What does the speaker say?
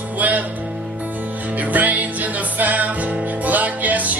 Weather. It rains in the fountain. Well, I guess.